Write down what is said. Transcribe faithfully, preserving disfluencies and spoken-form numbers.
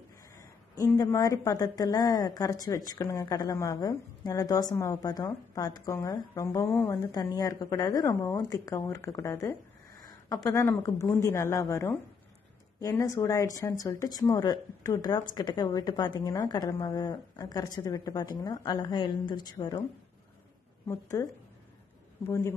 இந்த மாதிரி பதத்தில் கரைச்சி வச்சுக்கணுங்க கடலை மாவு. நல்லா தோசை மாவு பதம் பார்த்துக்கோங்க. ரொம்பவும் வந்து தண்ணியாக இருக்கக்கூடாது, ரொம்பவும் திக்காகவும் இருக்கக்கூடாது. அப்போ தான் நமக்கு பூந்தி நல்லா வரும். எண்ணெய் சூடாயிடுச்சான்னு சொல்லிட்டு சும்மா ஒரு டூ ட்ராப்ஸ் கிட்டக்க விட்டு பார்த்தீங்கன்னா, கடலை மாவு கரைச்சது விட்டு பார்த்தீங்கன்னா அழகாக எழுந்திரிச்சு வரும் முத்து பூந்தி.